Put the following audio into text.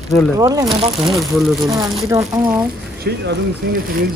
Rolle. Rolle mi? Bak. Tamam, rolle rolle. Tamam, bir de onu al. Şey adını sen getir.